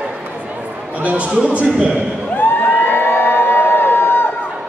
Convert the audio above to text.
And now Stormtrooper.